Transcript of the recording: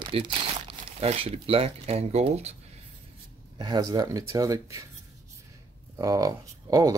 It's actually black and gold. It has that metallic, oh, the